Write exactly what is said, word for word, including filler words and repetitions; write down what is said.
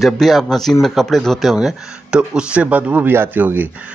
जब भी आप मशीन में कपड़े धोते होंगे तो उससे बदबू भी आती होगी।